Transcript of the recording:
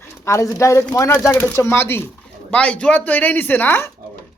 আর এই যে ডাইরেক্ট ময়নার জায়গাটা হচ্ছে মাদি। ভাই, জোড়া তো এটাই নিছে না? হ্যাঁ ভাই।